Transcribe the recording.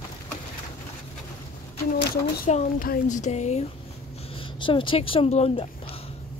You know, it's almost Valentine's Day, so I'm gonna take some blown up.